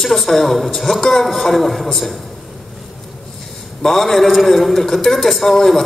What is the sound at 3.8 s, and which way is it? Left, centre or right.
A man's voice, centre.